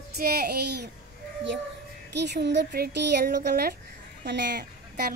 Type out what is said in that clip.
হচ্ছে এই কি সুন্দর pretty yellow colour, মানে তার।